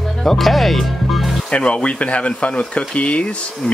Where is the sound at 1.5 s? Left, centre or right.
Left.